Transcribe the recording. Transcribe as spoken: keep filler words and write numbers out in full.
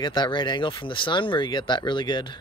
Get that right angle from the sun where you get that really good.